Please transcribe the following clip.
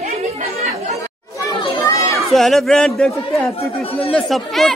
So hello friend, देख सकते हैं हैप्पी क्रिसमस में सबको।